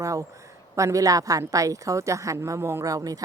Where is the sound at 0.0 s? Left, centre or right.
Right.